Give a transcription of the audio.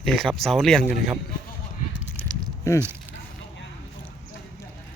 นี่ครับเสาเรียงอยู่นะครับ